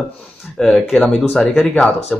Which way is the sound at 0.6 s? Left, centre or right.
Centre.